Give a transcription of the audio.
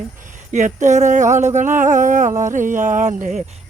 എത്ര ആളുകളാളറിയാണ്ട്.